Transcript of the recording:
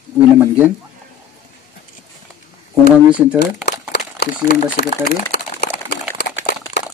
Uina man·gen. Gongagre Center, President ba Secretary.